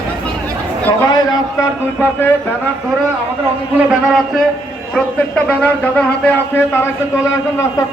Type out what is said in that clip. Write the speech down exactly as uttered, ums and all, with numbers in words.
সবাই রাস্তার দুই পাশে ব্যানার ধরে, আমাদের অনেকগুলো ব্যানার আছে, প্রত্যেকটা ব্যানার যাদের হাতে আছে তারা একটু চলে আসুন রাস্তার।